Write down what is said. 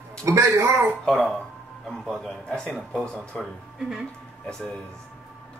But baby, hold on. Hold on. I'm gonna pause right here. I seen a post on Twitter that says,